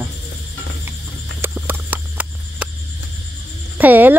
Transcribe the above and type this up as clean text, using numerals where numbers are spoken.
Thế.